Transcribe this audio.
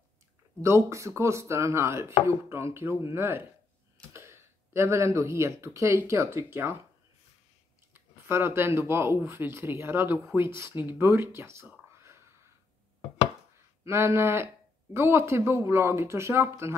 Dock så kostar den här 14 kronor. Det är väl ändå helt okej kan jag tycka. För att det ändå var ofiltrerad och skitsnygg burk alltså. Men gå till bolaget och köp den här.